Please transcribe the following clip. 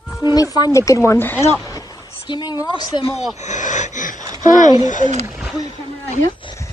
Let me find a good one. They're not skimming rocks, they're more. Pull your camera out here.